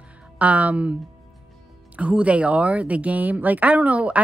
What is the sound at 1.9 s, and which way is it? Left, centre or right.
Speech, right.